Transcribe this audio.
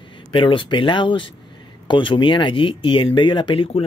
Pero los pelados consumían allí y en medio de la película.